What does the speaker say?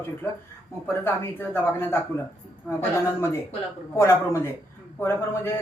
सुटलं. मग परत आम्ही इथं दवाखान्यात दाखवलं गजाननमध्ये. कोल्हापूर. कोल्हापूरमध्ये.